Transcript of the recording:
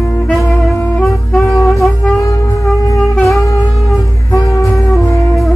(no speech)